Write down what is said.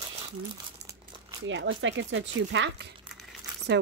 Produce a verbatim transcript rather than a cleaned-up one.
So yeah, it looks like it's a two pack. So